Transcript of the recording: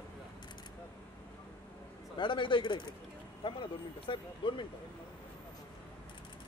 Madam, एकदा इकडे इकडे थांबा ना 2 मिनिटं. साहेब, 2 मिनिटं.